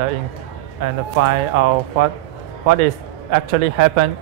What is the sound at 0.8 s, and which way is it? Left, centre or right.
A man's voice, right.